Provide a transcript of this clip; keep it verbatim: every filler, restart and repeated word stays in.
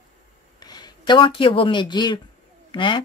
Então, aqui eu vou medir, né?